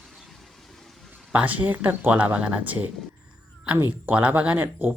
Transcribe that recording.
পাশে একটা কলা বাগান আছে। আমি কলা বাগানের।